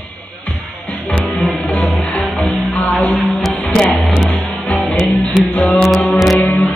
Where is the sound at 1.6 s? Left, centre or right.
Left.